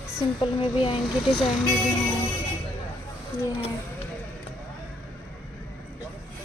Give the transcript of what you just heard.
Simple में भी आएंगी, डिज़ाइन में भी हैं। ये हैं।